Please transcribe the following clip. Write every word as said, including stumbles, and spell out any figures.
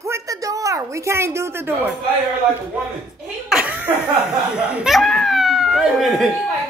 Quit the door. We can't do the door. Don't fight her like a woman. Wait a minute. He like